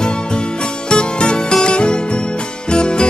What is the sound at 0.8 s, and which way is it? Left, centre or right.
Music, left.